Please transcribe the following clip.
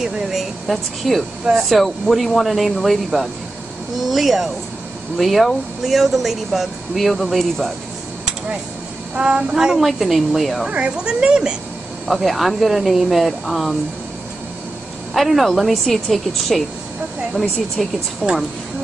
Movie. That's cute. But so, what do you want to name the ladybug? Leo. Leo? Leo the ladybug. Leo the ladybug. All right. I don't like the name Leo. All right, well then name it. Okay, I'm going to name it, I don't know. Let me see it take its shape. Okay. Let me see it take its form.